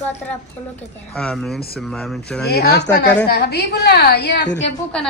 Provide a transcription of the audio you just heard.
तरह फूलों की तरह। आमीन सुम्मा आमीन। चलें जी नाश्ता करें। हबीबुल्लाह, ये आपके अब्बू का।